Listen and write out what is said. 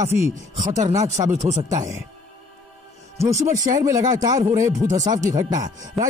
काफी खतरनाक साबित हो सकता है। जोशीमठ शहर में लगातार हो रहे भूधसाव की घटना।